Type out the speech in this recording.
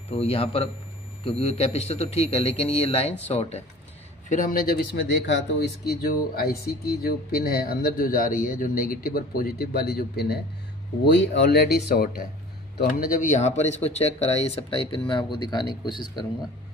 तो यहाँ पर क्योंकि ये कैपेसिटर तो ठीक है लेकिन ये लाइन शॉर्ट है। फिर हमने जब इसमें देखा तो इसकी जो आईसी की जो पिन है अंदर जो जा रही है, जो नेगेटिव और पॉजिटिव वाली जो पिन है वही ऑलरेडी शॉर्ट है। तो हमने जब यहाँ पर इसको चेक करा, ये सप्लाई पिन मैं आपको दिखाने की कोशिश करूँगा।